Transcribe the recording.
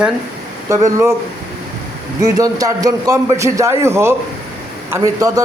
তবে লোক দুইজন চারজন কম বেশি যাই হোক, আমি।